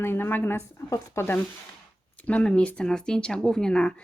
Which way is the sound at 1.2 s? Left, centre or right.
Left.